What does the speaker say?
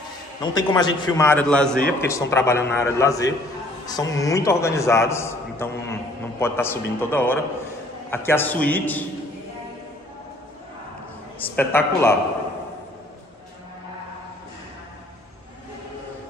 Não tem como a gente filmar a área de lazer, porque eles estão trabalhando na área de lazer. São muito organizados, então não pode estar subindo toda hora. Aqui a suíte. Espetacular.